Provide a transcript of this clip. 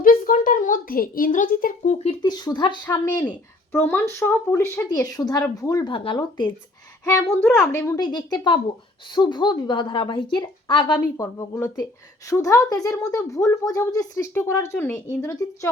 24 ঘন্টার মধ্যে ইন্দ্রজিতের কুকীর্তি সুধার সামনে এনে প্রমাণসহ পুলিশে দিয়ে সুধার ভুল ভাঙালো তেজ। হ্যাঁ বন্ধুরা, আমরা এমনটাই দেখতে পাবো শুভ বিবাহ ধারাবাহিকের আগামী পর্বগুলোতে। সুধা ও তেজের মধ্যে ভুল বোঝাবুঝি সৃষ্টি করার জন্য ইন্দ্রজিৎ।